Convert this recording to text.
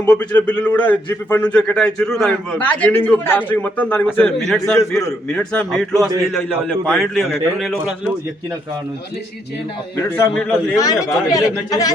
పంపించిన బిల్లులు కూడా జీపీ ఫండ్ నుంచి కేటాయించారు. దాని క్లీనింగ్, బ్లాస్టింగ్ మొత్తం దాని గురించి minutes of meet లో అసలు ఇలా పాయింట్లు ఎక్కడ ఉన్నాయి లోపల అసలు? ఎక్కిన కాడ నుంచి మీరు minutes of meet లో అసలు ఏమున్నాయి?